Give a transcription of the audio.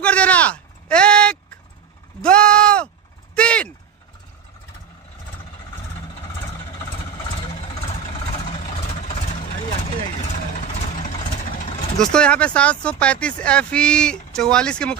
कर देना। 1 2 3। दोस्तों यहाँ पे 735 FE 44 के।